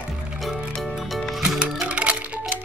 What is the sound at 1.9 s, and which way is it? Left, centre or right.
Music, right.